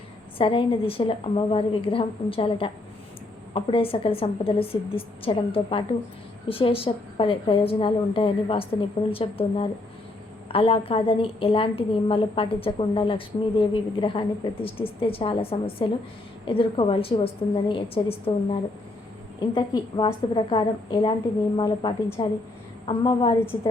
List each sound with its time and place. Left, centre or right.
0.3 s a woman's voice: left